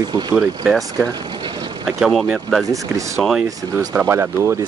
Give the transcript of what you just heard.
Agricultura e Pesca. Aqui é o momento das inscrições dos trabalhadores.